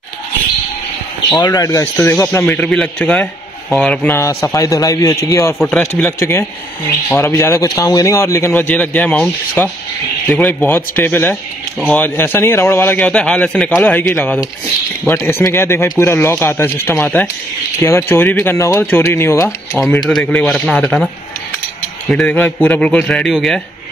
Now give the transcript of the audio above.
All right guys, तो देखो अपना मीटर भी लग चुका है और अपना सफाई धुलाई भी हो चुकी है और फुटरेस्ट भी लग चुके हैं और अभी ज़्यादा कुछ काम हुआ नहीं, और लेकिन बस ये लग गया है माउंट इसका। देखो भाई बहुत स्टेबल है और ऐसा नहीं है रबड़ वाला क्या होता है, हाल ऐसे निकालो हाई के लगा दो, बट इसमें क्या है देखो भाई पूरा लॉक आता है, सिस्टम आता है कि अगर चोरी भी करना होगा तो चोरी नहीं होगा। और मीटर देख लो एक बार, अपना हाथ हटाना, मीटर देख लो भाई पूरा बिल्कुल रेडी हो गया है।